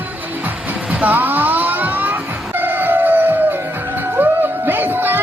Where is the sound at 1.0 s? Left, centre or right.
Right.